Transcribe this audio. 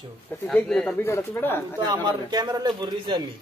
তুই দেখবি না তোর ভিডিওটা তুই বেটা? তো আমার ক্যামেরা লে ভরিছি আমি।